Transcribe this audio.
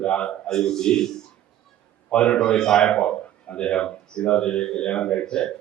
അയോധ്യയിൽ 18 വയസ്സായപ്പോൾ അദ്ദേഹം സീതാദേവിയെ കല്യാണം കഴിച്ച്.